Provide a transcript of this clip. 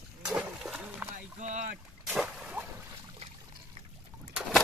Oh my God.